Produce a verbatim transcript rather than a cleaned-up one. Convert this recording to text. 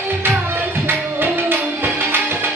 বাঁশরি।